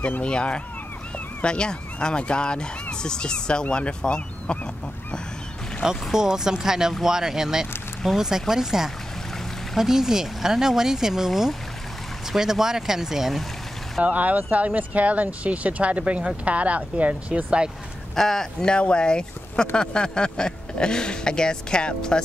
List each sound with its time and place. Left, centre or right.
0.2 s speech: left
5.8 s speech: centre
14.0 s speech: right
18.1 s speech: centre
18.7 s speech: centre